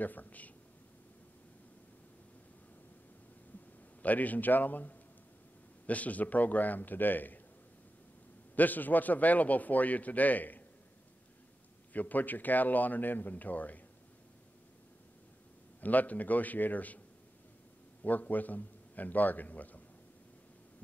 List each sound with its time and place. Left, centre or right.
0.0 s a man's voice: left
4.0 s a man's voice: left
8.5 s a man's voice: left
11.9 s a man's voice: left
15.8 s a man's voice: left
18.0 s a man's voice: left